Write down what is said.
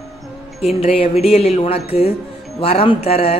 இன்றைய விடியலில் உனக்கு வரம் தர.